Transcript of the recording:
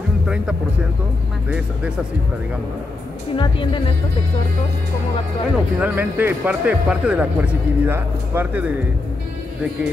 Un 30% de esa cifra, digamos, ¿no? Si no atienden estos exhortos, ¿cómo va a actuar? Bueno, finalmente parte de la coercitividad, parte de que